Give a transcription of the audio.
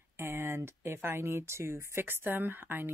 And if I need to fix them, I need